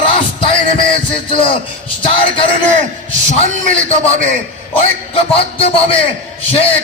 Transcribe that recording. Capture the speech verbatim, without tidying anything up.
রাস্তায় নেমে এসেছিল, যার কারণে সম্মিলিতভাবে, ঐক্যবদ্ধভাবে শেখ।